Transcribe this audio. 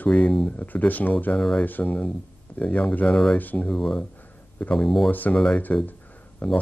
Between a traditional generation and a younger generation who were becoming more assimilated and not.